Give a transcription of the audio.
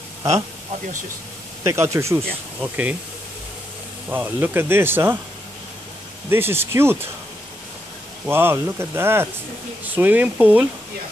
Huh? Out your shoes. Take out your shoes. Yeah. Okay. Wow, look at this, huh? This is cute. Wow, look at that. Swimming pool.